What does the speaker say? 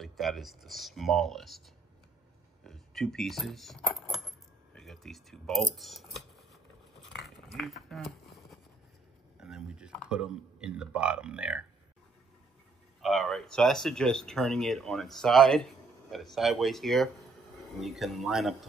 Like that is the smallest. There's two pieces. I got these two bolts. And then we just put them in the bottom there. All right, so I suggest turning it on its side. Got it sideways here, and you can line up the